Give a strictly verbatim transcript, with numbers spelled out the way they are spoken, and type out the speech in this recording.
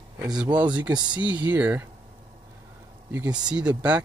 As well as you can see here, you can see the back.